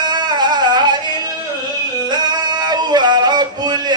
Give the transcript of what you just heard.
إلا هو رب.